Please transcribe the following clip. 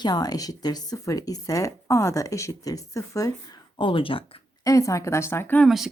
2a eşittir 0 ise a da eşittir 0 olacak. Evet arkadaşlar, karmaşık.